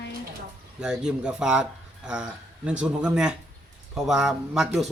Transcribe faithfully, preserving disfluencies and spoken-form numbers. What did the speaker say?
และยิ้มก็ฝากอ่าหนึ่งศูนย์หกนำแน่เพราะว่ามักอยู่.